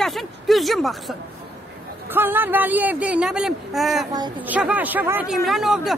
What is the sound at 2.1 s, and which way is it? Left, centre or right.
Speech, centre.